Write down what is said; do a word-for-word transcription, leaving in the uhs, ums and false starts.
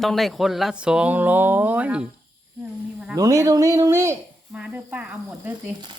ต้องได้คนละสองร้อย ลุงนี่มารับ ตรงนี้ตรงนี้ตรงนี้ มาเด้อป้าเอาหมดเด้อติ